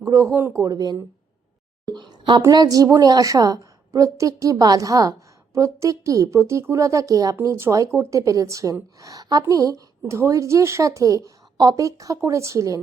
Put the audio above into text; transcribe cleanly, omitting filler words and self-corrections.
গ্রহণ করবেন। আপনার জীবনে আসা প্রত্যেকটি বাধা, প্রত্যেকটি প্রতিকূলতাকে আপনি জয় করতে পেরেছেন। আপনি ধৈর্যের সাথে অপেক্ষা করেছিলেন।